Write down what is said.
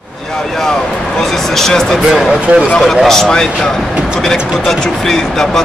Jao, jao, vozim se šesticom, pravo na Tašmajdan, ko bi rekao da ću free da.